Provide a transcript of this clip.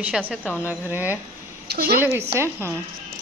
আছে তো ওনার ঘরে ছেলে হয়েছে।